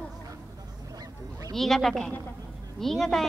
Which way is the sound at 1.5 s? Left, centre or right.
Centre.